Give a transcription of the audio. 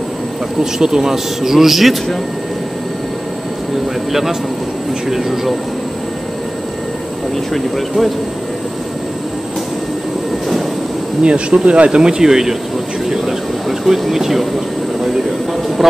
Так, тут что-то у нас жужжит. Не знаю, для нас там включили жужжалку. Там ничего не происходит. Нет, что-то... А, это мытье идет. Вот что происходит. Происходит мытье.